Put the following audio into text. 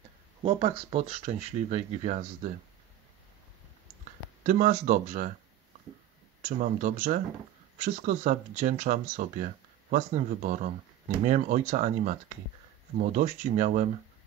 Chłopak spod szczęśliwej gwiazdy. Ty masz dobrze. Czy mam dobrze? Wszystko zawdzięczam sobie, własnym wyborom. Nie miałem ojca ani matki. W młodości miałem.